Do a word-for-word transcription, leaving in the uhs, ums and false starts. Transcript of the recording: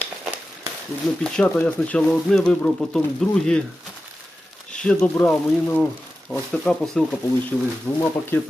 Тут напечатав я спочатку одне вибрав, потім друге. Ще добрав. Мені, ну, ось така посилка вийшла з двома пакетами.